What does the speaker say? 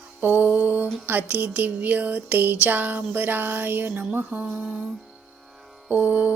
ॐ अतिदिव्य तेजांबराय नमः. ॐ.